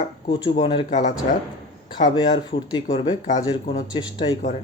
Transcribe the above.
কচুবনের কালাচাঁদ খাবে আর ফুর্তি করবে, কাজের কোনো চেষ্টাই করে।